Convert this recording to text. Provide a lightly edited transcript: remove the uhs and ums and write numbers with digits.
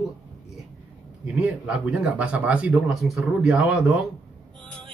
Ini lagunya nggak basa-basi dong, langsung seru di awal dong.